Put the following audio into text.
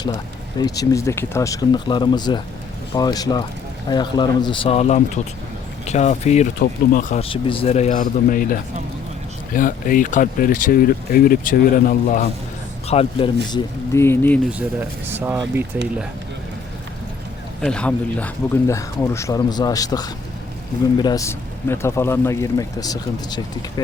Ve içimizdeki taşkınlıklarımızı bağışla. Ayaklarımızı sağlam tut. Kafir topluma karşı bizlere yardım eyle. Ya ey kalpleri çevirip evirip çeviren Allah'ım, kalplerimizi dinin üzere sabit eyle. Elhamdülillah bugün de oruçlarımızı açtık. Bugün biraz metafalarına girmekte sıkıntı çektik.